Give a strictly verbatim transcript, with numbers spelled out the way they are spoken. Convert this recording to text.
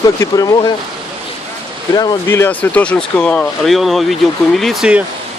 Проспекті Перемоги, прямо біля Святошинського районного відділку міліції.